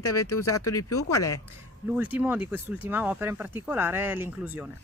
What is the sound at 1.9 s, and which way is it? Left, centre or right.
Speech, centre.